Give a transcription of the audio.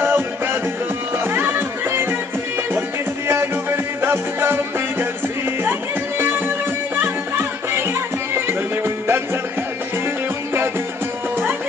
ولاد. وكي خديان وبريدة في ربي جالسين. بني ولاد الخديني ولاد.